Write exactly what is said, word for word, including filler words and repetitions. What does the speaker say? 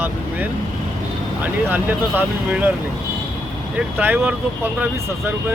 जामीन मिळेल आणि अन्यथा जामीन मिळणार नाही. एक ड्रायव्हर जो पंधरा वीस हजार रुपये.